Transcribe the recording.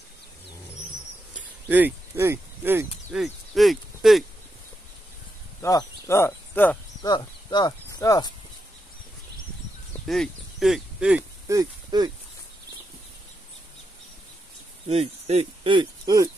Ei, ei, ei, ei, ei, ei. Tá, tá, tá, tá, tá, tá. Ei, ei, ei, ei, ei. Ei, ei, ei, ei.